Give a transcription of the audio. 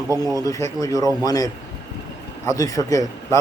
বঙ্গবন্ধু শেখ মুজিবুর রহমানের আদর্শকে।